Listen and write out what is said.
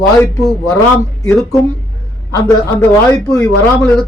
வாய்ப்பு வராமல் இருக்கும். அந்த வாய்ப்பு வராமல்.